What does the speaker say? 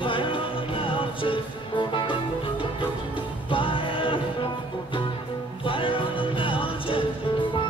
Fire on the mountain. Fire, fire on the mountain.